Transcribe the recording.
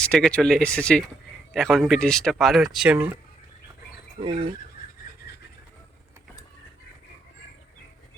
থেকে চলে এসেছি, এখন ব্রিজটা পার হচ্ছি আমি।